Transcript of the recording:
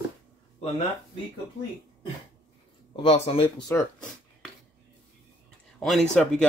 will not be complete without some maple syrup. On any syrup you got.